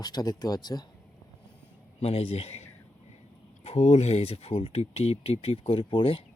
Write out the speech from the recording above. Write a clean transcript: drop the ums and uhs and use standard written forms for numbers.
রসটা দেখতে পাচ্ছ, মানে এই যে ফুল হয়ে গেছে, ফুল টিপ টিপ টিপ টিপ করে পড়ে।